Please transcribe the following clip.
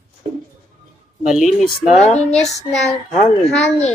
Malinis na Malinis ng hangin. Hangin.